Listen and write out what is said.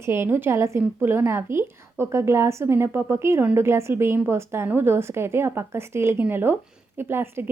చేయను, చాలా సింపుల్ నావి. ఒక గ్లాసు మినపప్పుకి 2 గ్లాసులు బియ్యం పోస్తాను దోశకైతే. ఆ పక్క స్టీల్ గిన్నెలో, ఈ ప్లాస్టిక్.